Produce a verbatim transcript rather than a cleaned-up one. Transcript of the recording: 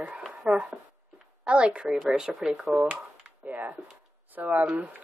Huh. I like Kuribohs, they're pretty cool. Yeah. So, um...